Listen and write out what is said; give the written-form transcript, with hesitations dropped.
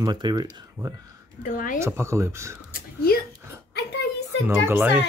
My favorite, what? Goliath? It's Apocalypse. You, I thought you said Darkseid. No, Goliath.